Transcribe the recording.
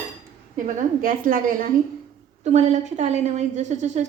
हे बघा, गॅस लागलेला आहे. तुम्हाला लक्षात आले ना माहीत, जसं जसं.